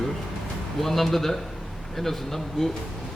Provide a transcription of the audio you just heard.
Bu anlamda da en azından bu